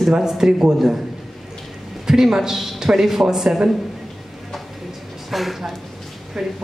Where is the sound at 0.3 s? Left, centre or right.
Centre.